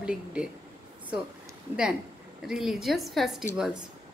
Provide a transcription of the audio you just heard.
Day. So then religious festivals.